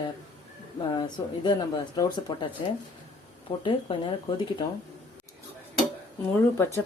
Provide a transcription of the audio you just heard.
இதை நம்ம ஸ்ப்ரவுட்ஸை போட்டாச்சு. போட்டு கொஞ்ச நேரம் கொதிக்கிட்டோம். முழு பச்சை.